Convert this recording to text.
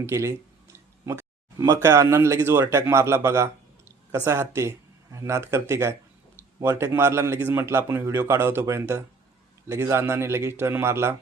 केली. मग मग काय, अण्णांनी लगेच ओव्हरटॅक मारला. बघा कसा आहे हत्ती, नाद करते काय. ओव्हरटॅक मारला आणि लगेच म्हटलं आपण व्हिडिओ काढावं तोपर्यंत. लगेच अण्णाने लगेच टर्न मारला.